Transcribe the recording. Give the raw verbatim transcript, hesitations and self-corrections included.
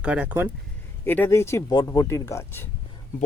এখন এটা দিয়েছি বটবটির গাছ।